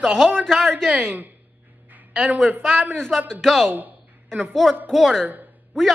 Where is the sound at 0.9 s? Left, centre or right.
Right.